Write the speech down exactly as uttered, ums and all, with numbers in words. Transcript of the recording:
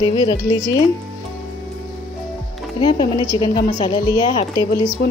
Gravy रख लीजिए। यहाँ पे मैंने चिकन का मसाला लिया है half table spoon.